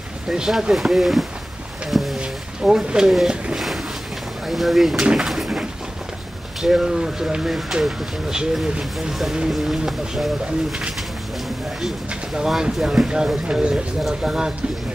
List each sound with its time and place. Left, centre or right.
0.3 s speech: centre
1.9 s a sound: centre
2.1 s a sound: centre
4.5 s speech: centre
5.0 s speech: centre
5.3 s bird: centre
6.6 s speech: centre
9.5 s speech: centre
12.4 s speech: centre